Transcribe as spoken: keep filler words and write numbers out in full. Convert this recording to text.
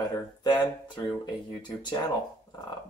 Better than through a YouTube channel. Uh,